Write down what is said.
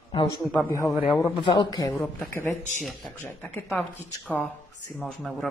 A už mi babi hovoria, urob veľké, urob také väčšie, takže aj takéto autíčko si môžeme urobiť.